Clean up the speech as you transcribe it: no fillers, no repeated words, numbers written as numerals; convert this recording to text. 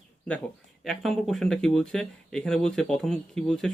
দেখো, 1 নম্বর কোশ্চেনটা কি বলছে এখানে? বলছে প্রথম কি বলছে?